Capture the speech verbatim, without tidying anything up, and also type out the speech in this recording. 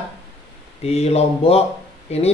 Di Lombok ini.